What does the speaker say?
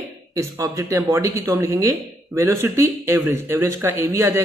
इस ऑब्जेक्ट या बॉडी की, तो हम लिखेंगे velocity average, average का AV आ जाएगा।